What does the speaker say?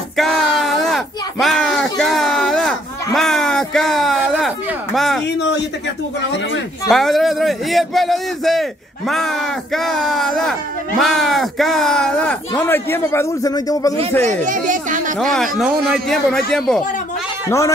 Mascada, mascada, mascada, Sí, no, y este que estuvo con la otra vez. Va, otra vez, otra vez. Y el pueblo dice, mascada, mascada. No, no hay tiempo para dulce, no hay tiempo para dulce. Bien, bien, bien, No, no, no hay tiempo, no hay tiempo. No, no.